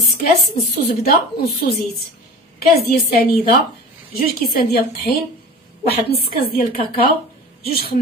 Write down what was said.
نص كاس، نصو زبدة ونصو زيت، كاس ديال سنيده، جوج كيسان ديال الطحين، واحد نص كاس ديال الكاكاو، جوج.